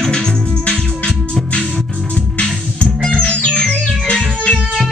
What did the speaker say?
(no speech)